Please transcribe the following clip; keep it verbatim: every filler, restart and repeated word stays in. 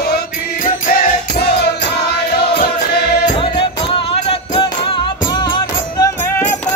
अरे भारत भारत में।